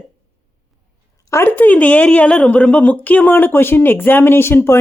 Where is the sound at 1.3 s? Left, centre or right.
Left.